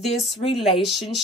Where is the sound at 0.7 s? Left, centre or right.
Centre.